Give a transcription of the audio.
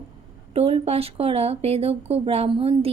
Toll পাশ করা বেদজ্ঞ ব্রাহ্মণ।